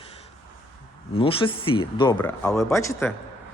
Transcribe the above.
Ну, шасі, добре, але бачите,